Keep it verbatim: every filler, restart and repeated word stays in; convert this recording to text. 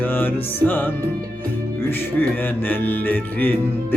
Arsan üşüyen ellerinde.